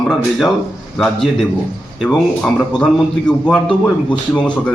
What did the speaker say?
আমরা রেজাল্ট রাজ্যে দেব এবং আমরা প্রধানমন্ত্রীকে উপহার দেবো এবং পশ্চিমবঙ্গ সরকার।